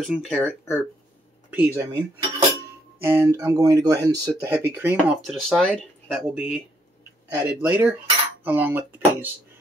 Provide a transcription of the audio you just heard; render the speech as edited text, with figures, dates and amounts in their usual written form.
And carrot, or peas, I mean. And I'm going to go ahead and set the heavy cream off to the side. That will be added later, along with the peas.